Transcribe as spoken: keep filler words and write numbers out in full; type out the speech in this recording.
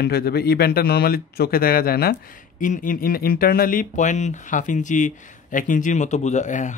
হয়ে যাবে। এই ব্যান্ডটা নর্মালি চোখে দেখা যায় না, in in in internally point half inch, এক ইঞ্চির মতো বোঝা।